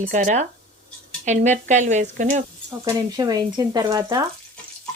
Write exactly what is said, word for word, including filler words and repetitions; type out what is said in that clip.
జీలకర్ర, ఎండుమిరపకాయలు వేసుకుని ఒక నిమిషం వేయించిన తర్వాత.